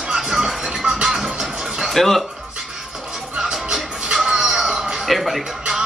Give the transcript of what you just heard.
Hey, look. Everybody.